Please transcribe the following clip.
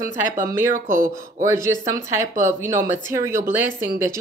Some type of miracle or just some type of, you know, material blessing that you